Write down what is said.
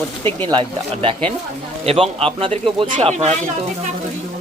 প্রত্যেক দিন লাইভ দেখেন এবং আপনাদেরকেও বলছি, আপনারা কিন্তু।